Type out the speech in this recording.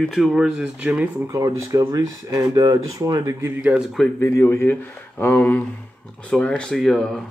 YouTubers, it's Jimmy from Car Discoveries, and just wanted to give you guys a quick video here. So I actually